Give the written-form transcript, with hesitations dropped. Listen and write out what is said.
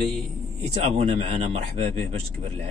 يتابونا معنا مرحبا به باش تكبر.